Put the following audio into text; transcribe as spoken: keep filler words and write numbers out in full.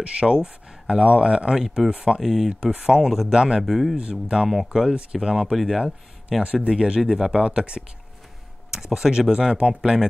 Chauffe. Alors, euh, un, il peut, il peut fondre dans ma buse ou dans mon col, ce qui n'est vraiment pas l'idéal, et ensuite dégager des vapeurs toxiques. C'est pour ça que j'ai besoin d'un pompe plein.